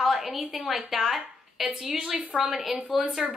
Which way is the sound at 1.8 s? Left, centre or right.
Right.